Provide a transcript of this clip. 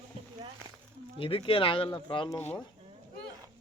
ಇದಕ್ಕೇನಾಗಲ್ಲ problem.